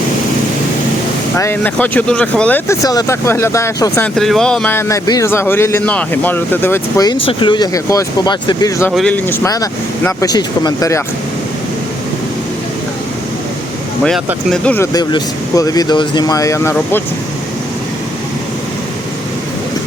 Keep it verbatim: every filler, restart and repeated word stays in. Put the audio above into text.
А й не хочу дуже хвалитися, але так виглядає, що в центрі Львова у мене найбільш загорілі ноги. Можете дивитися по інших людях, якогось побачите більш загорілі, ніж мене, напишіть в коментарях. Бо я так не дуже дивлюсь, коли відео знімаю, я на роботі.